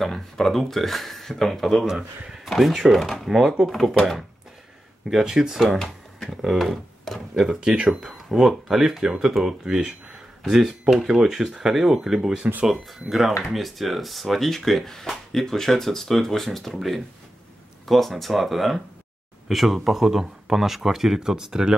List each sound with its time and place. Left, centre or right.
0.0 s speech: centre
5.1 s speech: centre
6.1 s a sound: centre
6.4 s speech: centre
7.3 s speech: centre
8.3 s speech: centre